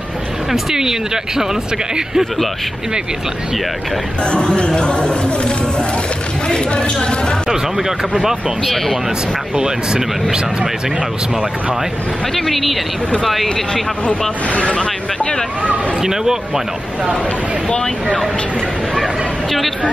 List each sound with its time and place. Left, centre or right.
0.5 s speech: centre
4.2 s speech: left
7.5 s speech: centre
12.4 s speech: centre
14.5 s speech: left
16.0 s speech: centre
17.6 s speech: left